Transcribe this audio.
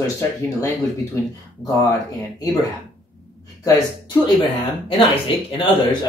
I start hearing the language between God and Abraham. Because to Abraham and Isaac and others,